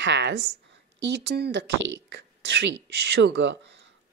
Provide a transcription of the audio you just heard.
Has eaten the cake. 3. Sugar.